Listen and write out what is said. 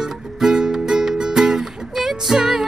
Ничего.